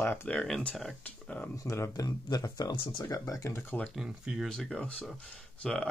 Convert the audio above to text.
Flap there intact that I've found since I got back into collecting a few years ago. So.